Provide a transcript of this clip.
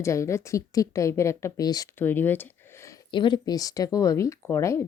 জানি না, ঠিক ঠিক টাইপের একটা পেস্ট তৈরি হয়েছে। এবারে পেস্টটাকেও আমি কড়াই।